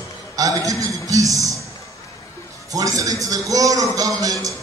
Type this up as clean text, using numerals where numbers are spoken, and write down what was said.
And keeping peace, for listening to the call of government.